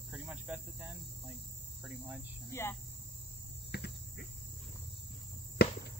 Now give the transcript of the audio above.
Pretty much best of 10, like pretty much. I mean, Yeah.